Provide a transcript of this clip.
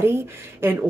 In